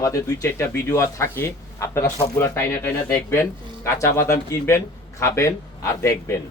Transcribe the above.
আমাদের দুই চারটা ভিডিও থাকে, আপনারা সবগুলা টাইনা টাইনা দেখবেন, কাঁচা বাদাম কিনবেন, খাবেন আর দেখবেন।